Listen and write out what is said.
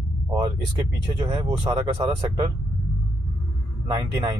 और इसके पीछे जो है वो सारा का सारा सेक्टर 99।